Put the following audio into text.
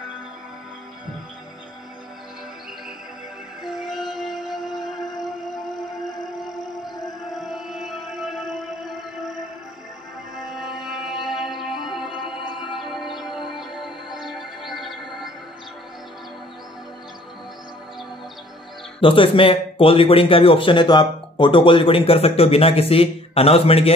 दोस्तों इसमें call recording का भी ऑप्शन है, तो आप auto call recording कर सकते हो बिना किसी अनाउंसमेंट के।